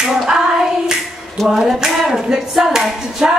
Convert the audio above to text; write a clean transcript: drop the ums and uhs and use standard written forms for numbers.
Eyes. What a pair of lips I like to try.